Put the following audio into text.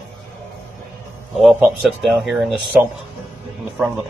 The oil pump sits down here in this sump in the front of the